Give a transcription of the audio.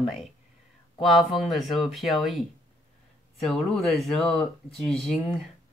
美，刮风的时候飘逸，走路的时候举行。